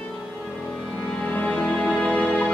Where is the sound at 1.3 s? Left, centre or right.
Left.